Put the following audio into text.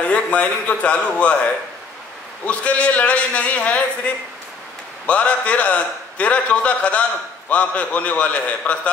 एक माइनिंग जो चालू हुआ है उसके लिए लड़ाई नहीं है, सिर्फ 12, 13, 13, 14 खदान वहाँ पे होने वाले हैं। प्रस्ताव।